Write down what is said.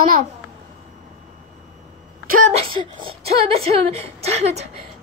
Anam. Tövbe tövbe tövbe tövbe.